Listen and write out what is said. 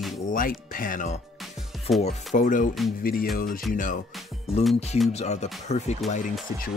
Light panel for photo and videos. You know, Lume Cubes are the perfect lighting situation.